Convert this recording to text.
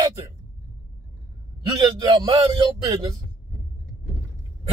Nothing. You just there minding your business.